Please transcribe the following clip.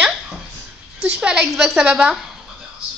Touche pas à la Xbox à papa.